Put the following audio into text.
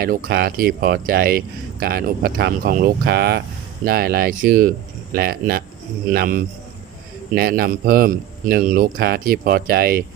ลูกค้าที่พอใจการอุปถัมภ์ของลูกค้าได้รายชื่อและ แนะนำเพิ่ม 1 ลูกค้าที่พอใจ